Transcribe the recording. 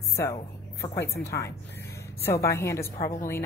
So for quite some time. So by hand is probably